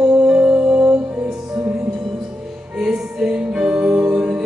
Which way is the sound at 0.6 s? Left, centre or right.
Right.